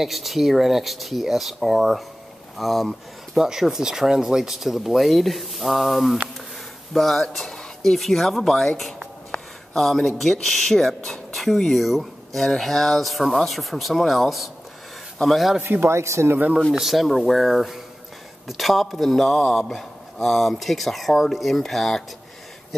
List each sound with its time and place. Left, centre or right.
0.0 s a man's voice: centre
3.4 s a man's voice: centre
15.6 s speech: right
15.9 s speech: right
16.7 s a man's voice: centre